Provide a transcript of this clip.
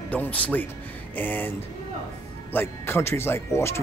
Don't sleep. And like countries like Austria.